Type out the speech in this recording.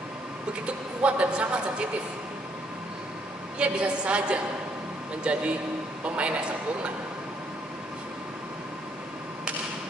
Begitu kuat dan sangat sensitif. Ia bisa saja menjadi pemain yang sempurna.